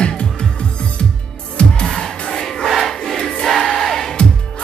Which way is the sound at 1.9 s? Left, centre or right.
Centre.